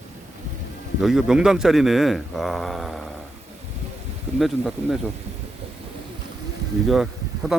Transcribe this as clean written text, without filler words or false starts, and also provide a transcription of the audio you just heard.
여기가 명당자리네. 아, 끝내준다, 끝내줘. 여기가 하단.